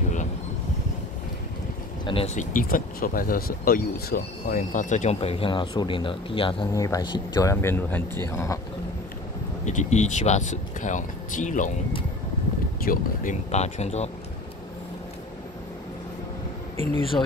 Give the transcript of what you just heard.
3:11，所拍摄是215次208浙江北线啊树林的 DR3100系9辆编组和吉航号，以及1784开往基隆908泉州。绿色。